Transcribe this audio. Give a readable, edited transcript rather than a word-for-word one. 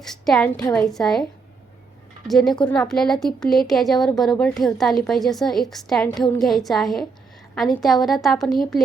Stand ठेवायचा आहे, जेणेकरून आपल्याला ती प्लेट याच्यावर बरोबर ठेवता आली पाहिजे. असं एक स्टँड ठेवून घ्यायचं आहे आणि त्यावर आता आपण ही प्लेट.